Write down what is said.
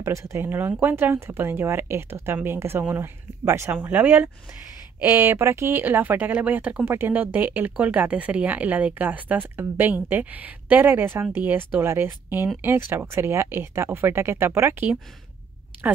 Pero si ustedes no lo encuentran, se pueden llevar estos también, que son unos bálsamos labial. Por aquí la oferta que les voy a estar compartiendo de el Colgate sería la de gastas 20, te regresan $10 en Extra Bucks. Sería esta oferta que está por aquí.